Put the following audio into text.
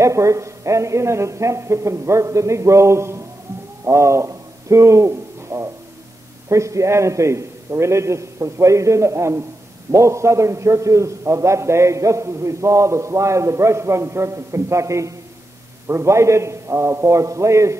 Efforts and in an attempt to convert the Negroes to Christianity, the religious persuasion, and most southern churches of that day, just as we saw the Sly of the Brush Run Church of Kentucky, provided for slaves.